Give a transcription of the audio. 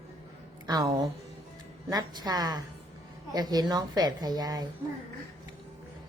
เอา นัชชา อยากเห็นน้องแฝดค่ะยาย